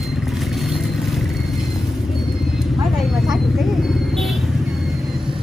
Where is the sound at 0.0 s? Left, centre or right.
Centre.